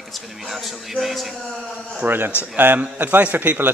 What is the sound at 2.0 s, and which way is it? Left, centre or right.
A man's voice, right.